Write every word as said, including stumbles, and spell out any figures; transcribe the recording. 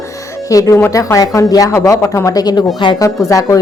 সেইটো ৰুমতে শৰাইখন দিয়া হ'ব। প্ৰথমতে কিন্তু গোঁসাই ঘৰত পূজা কৰি।